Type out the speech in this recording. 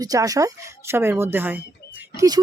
চাষ হয় সব এর মধ্যে হয়। কিছু।